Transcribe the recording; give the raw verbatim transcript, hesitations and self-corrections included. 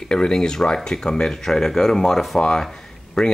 Everything is right click on MetaTrader, go to modify, bring